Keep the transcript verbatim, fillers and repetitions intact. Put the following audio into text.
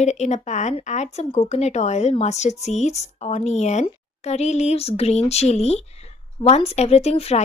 In a pan, add some coconut oil, mustard seeds, onion, curry leaves, green chili. Once everything fries,